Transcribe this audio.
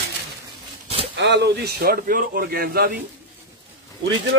آ لو جی، shirt pure organza دی، اوریجنل۔